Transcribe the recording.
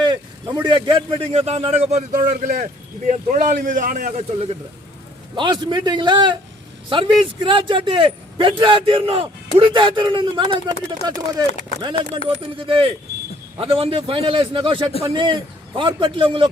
நம்முடைய gate meeting தான் நடக்க போகுது தோழர்களே. இது என் தொழிலாளி மீது ஆணையாக சொல்லுகின்றேன். லாஸ்ட் மீட்டிங்ல சர்வீஸ் கிராஜுவேட்டி பெற்றே தீரணும், கொடுத்தே தீரணும். மேனேஜ்மெண்ட் கிட்ட பேசும்போது மேனேஜ்மெண்ட் ஒத்துனுக்குது. அதை வந்து ஃபைனலைஸ் நெகோஷியேட் பண்ணி கார்பரேட்ல உங்களுக்கு.